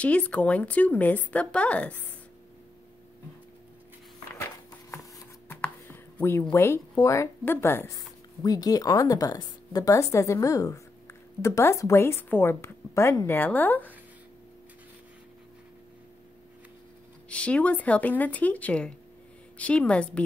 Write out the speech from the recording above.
She's going to miss the bus. We wait for the bus. We get on the bus. The bus doesn't move. The bus waits for Bunella. She was helping the teacher. She must be